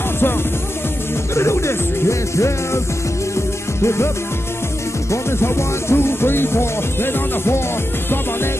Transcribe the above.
Awesome. Gonna do this. Yes, yes. Whip up. 4, 1, 2, 3, 4. Then on the floor. Double leg.